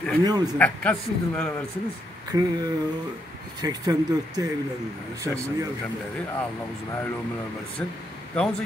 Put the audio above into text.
Anlıyor musun? Kaç yıldır berabersiniz? 84'te evlendim. 84'ten beri. Allah uzun hayırlı ömürler versin. Daha önce.